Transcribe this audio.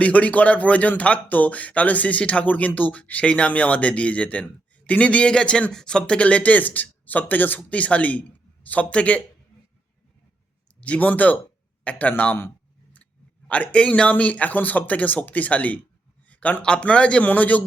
হরি করার প্রয়োজন থাকতো তাহলে শ্রী শ্রী ঠাকুর কিন্তু সেই নামই আমাদের দিয়ে যেতেন। তিনি দিয়ে গেছেন সবথেকে লেটেস্ট, সবথেকে শক্তিশালী, সবথেকে জীবন্ত একটা নাম। আর এই নামই এখন সবথেকে শক্তিশালী, কারণ আপনারা যে মনোযোগ।